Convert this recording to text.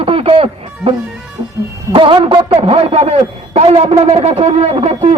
গ্রহণ করতে ভয় পাবে। তাই আপনাদের কাছে অনুরোধ করছি।